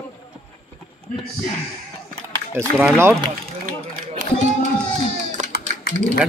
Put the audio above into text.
Yes, run out.